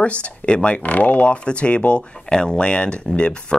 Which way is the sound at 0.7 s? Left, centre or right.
Left.